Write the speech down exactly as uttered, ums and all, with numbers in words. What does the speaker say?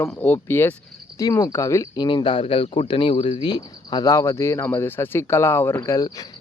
OPS திமுகவில் இணைந்தார்கள். கூட்டணி உறுதி. அதாவது நமது சசிகலா அவர்கள்.